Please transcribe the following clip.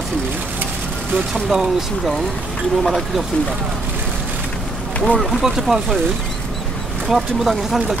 그 참담한 심정 이루 말할 길이 없습니다. 오늘 헌법재판소의 통합진보당 해산.